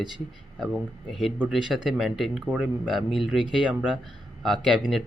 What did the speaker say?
এবং হেডবোর্ডের সাথে মেনটেন করে মিল রেখেই আমরা ক্যাবিনেট।